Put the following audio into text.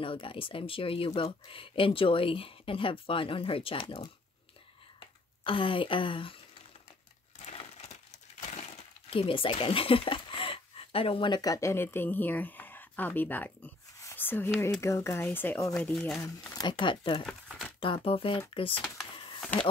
Guys. I'm sure you will enjoy and have fun on her channel. Give me a second. I don't want to cut anything here. I'll be back. So here you go, guys. I already I cut the top of it because I